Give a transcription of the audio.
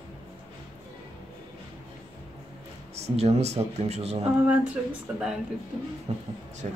Sizin canınız tatlıymış o zaman. Ama ben Tragus'ta deldirdim. Şaka.